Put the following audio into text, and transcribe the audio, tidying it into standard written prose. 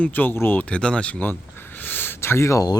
적으로 대단하신 건 자기가.